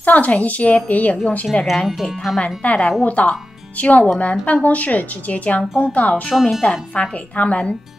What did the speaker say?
造成一些别有用心的人给他们带来误导。希望我们办公室直接将公告说明等发给他们。